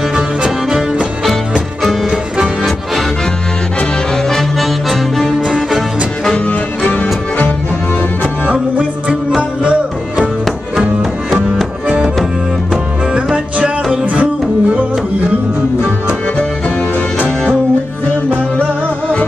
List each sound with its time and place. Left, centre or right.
0.4 s music: centre
2.0 s music: centre
4.3 s music: centre
6.4 s music: left
14.1 s music: right